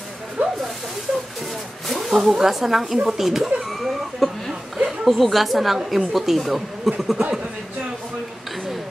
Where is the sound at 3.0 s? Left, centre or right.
Centre.